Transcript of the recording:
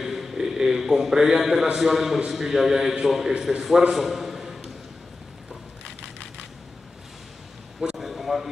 Con previa antelación el municipio ya había hecho este esfuerzo.